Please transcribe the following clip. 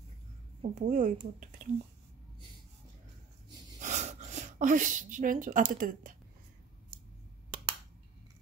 뭐야 이거 어떻게 된 거야? 아이씨, 렌즈. 아, 됐다 됐다.